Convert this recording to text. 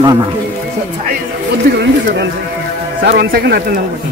Sir 1 second.